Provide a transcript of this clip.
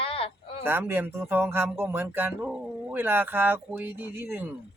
สามเหลี่ยมตัวทองคำก็เหมือนกันโอ้ยราคาคุยที่ที่หนึ่ง